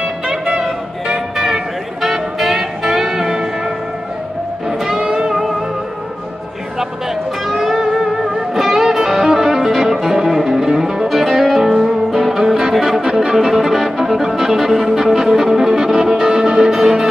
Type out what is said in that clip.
Okay, ready? Speed it up a bit.